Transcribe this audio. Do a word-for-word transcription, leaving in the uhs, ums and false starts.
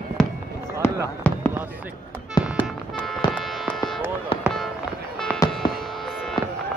Allah classic.